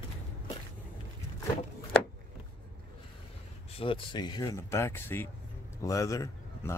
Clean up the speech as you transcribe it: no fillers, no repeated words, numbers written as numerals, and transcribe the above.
So let's see here in the back seat, leather,